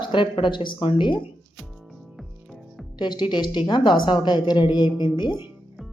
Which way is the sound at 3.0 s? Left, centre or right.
Left.